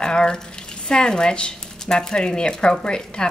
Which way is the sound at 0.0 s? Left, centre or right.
Left.